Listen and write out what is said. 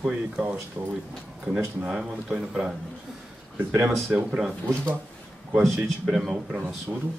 I kao što uvijek kad nešto najavimo, onda to i napravimo. Priprema se upravna tužba koja će ići prema Upravnom sudu.